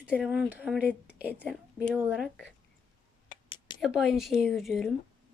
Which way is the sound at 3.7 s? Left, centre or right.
Centre.